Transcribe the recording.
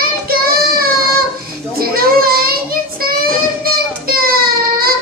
Go to the way.